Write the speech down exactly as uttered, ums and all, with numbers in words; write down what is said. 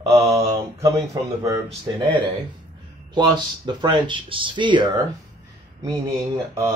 Um, coming from the verb stenere, plus the French sphere, meaning uh,